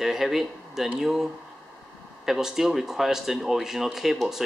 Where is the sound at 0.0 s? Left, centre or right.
Centre.